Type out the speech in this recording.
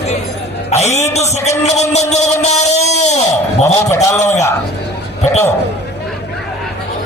5 సెకండ్ల ముందంజలో ఉన్నారు. బాబు పెట్టాలి, పెట్టు.